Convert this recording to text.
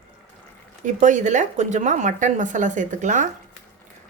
இப்போ இதில் கொஞ்சமாக மட்டன் மசாலா சேர்த்துக்கலாம்.